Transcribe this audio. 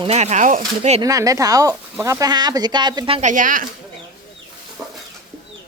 หน้าเท้า อย่าไปเฮ็ดนั่นได้เท้า บ่เข้าไปหา เพิ่นสิกลายเป็นถังขยะ